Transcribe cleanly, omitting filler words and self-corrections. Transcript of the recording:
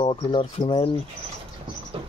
Rottweiler female.